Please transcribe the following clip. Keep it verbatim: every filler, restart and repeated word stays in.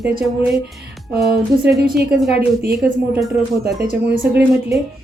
त्याच्यामुळे अ, दुसऱ्या दिवशी एकच गाडी होती, एकच मोठा ट्रक होता, त्याच्यामुळे सगळे म्हटले.